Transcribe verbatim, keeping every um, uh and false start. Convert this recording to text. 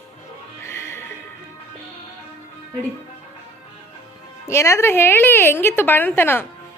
ಏನಾದರೂ ಹೇಳಿ, ಹೆಂಗಿತ್ತು ಬಾಣಂತನ?